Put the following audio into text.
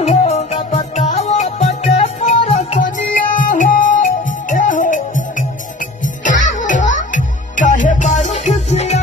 हो, बताओ बटे परसनिया हो। ए हो। काहे बारू खुशिया।